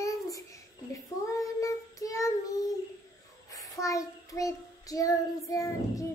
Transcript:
Before and after your meal. Fight with germs and keep.